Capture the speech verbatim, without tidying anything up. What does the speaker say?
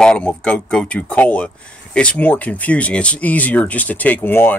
Bottom of Go, Gotu Kola, it's more confusing. It's easier just to take one.